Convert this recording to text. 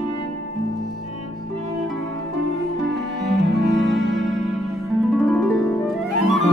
(no speech)